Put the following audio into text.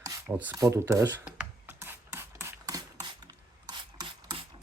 Od spodu też.